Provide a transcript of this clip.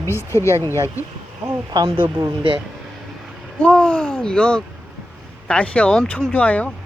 미스테리한 이야기? 바람도 부는데, 와, 이거 날씨 엄청 좋아요.